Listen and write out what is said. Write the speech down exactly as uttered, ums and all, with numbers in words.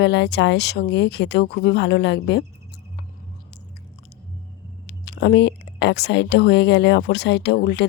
বেলায় চায়ের সঙ্গে খেতেও খুবই ভালো লাগবে। আমি এক সাইডটা হয়ে গেলে অপর সাইডটা উল্টে।